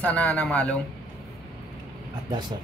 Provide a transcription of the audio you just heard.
أنا معلوم. 11.